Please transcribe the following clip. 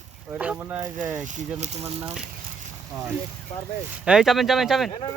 ওইটা মনে হয় যে কি যেন তোমার নাম? এই চাপেন চাপেন চাপেন।